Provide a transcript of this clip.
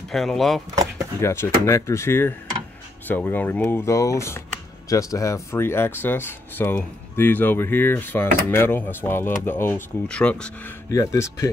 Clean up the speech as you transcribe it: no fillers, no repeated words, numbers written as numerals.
Panel off. You got your connectors here. So we're gonna remove those just to have free access. So these over here, let's find some metal. That's why I love the old school trucks. You got this